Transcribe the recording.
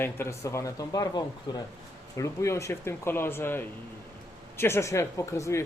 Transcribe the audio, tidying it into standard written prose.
Zainteresowane tą barwą, które lubują się w tym kolorze i cieszę się, jak pokazuję.